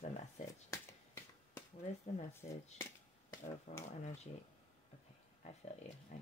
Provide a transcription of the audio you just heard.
The message. What is the message? The overall energy. Okay, I feel you. I